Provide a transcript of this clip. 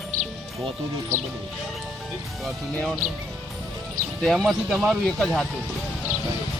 ચોથું તો ખબર નહીં. ચોથું નહીં આવડતું? તેમાંથી તમારું એક જ સાચું.